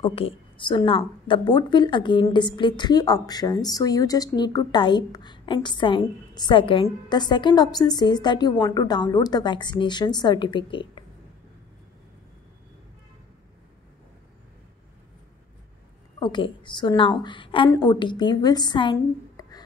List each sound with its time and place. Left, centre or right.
0.0 s a woman's voice: left
16.2 s a woman's voice: centre